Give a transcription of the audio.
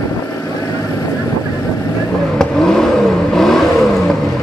(no speech)